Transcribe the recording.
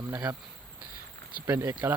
นะครับ จะเป็นเอกลักษณ์